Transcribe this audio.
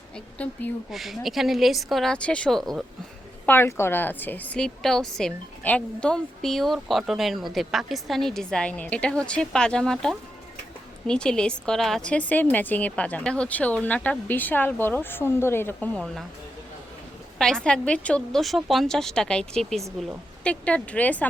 একদম pure cotton. এখানে less করা আছে, পার্ল করা আছে, স্লিপটাও সেম, একদম পিওর কটনের মধ্যে পাকিস্তানি ডিজাইনের। এটা হচ্ছে পাজামাটা, নিচে লেস করা আছে, সেম ম্যাচিং এ পাজামা। এটা হচ্ছে ওড়নাটা, বিশাল বড় সুন্দর এরকম ওড়না। প্রাইস থাকবে 1450 টাকায় থ্রি পিসগুলো। প্রত্যেকটা ড্রেস।